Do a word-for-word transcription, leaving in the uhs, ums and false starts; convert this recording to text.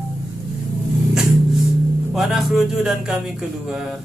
Wa nakhruju, dan kami keluar.